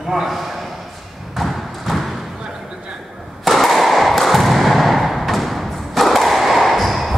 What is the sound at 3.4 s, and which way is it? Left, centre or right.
Thump, centre.